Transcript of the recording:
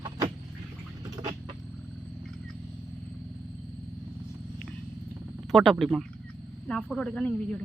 Photo பிடிமா? நான் photo எடுக்கிறேன், நீங்கள் வீடியோ.